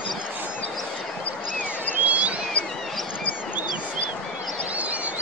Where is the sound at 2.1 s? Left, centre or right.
Right.